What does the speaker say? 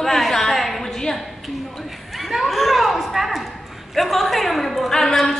Vai, já. Pega. Podia? Que nojo. Não, Carol, espera. Eu coloquei na minha boca. Ah, não é muito.